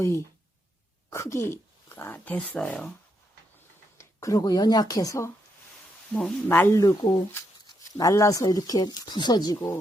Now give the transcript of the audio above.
거의 크기가 됐어요. 그리고 연약해서 뭐 마르고 말라서 이렇게 부서지고.